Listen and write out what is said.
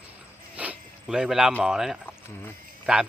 เลยเวลาหมอแล้วเนี่ย3